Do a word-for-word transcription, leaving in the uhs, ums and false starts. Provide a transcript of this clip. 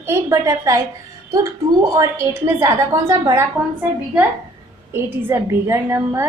Eight butterflies. तो to और eight में ज़्यादा कौन सा, बड़ा कौन सा है, bigger? Eight is a bigger number.